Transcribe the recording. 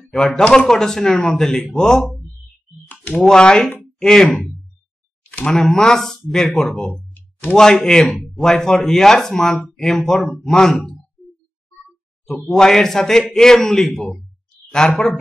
এবার ডবল কোটেশনের মধ্যে লিখব YM, মানে মাস বের করব। YM, Y for years, month, M for month. তো ওয়াই এর সাথে এম লিখবো, তারপর।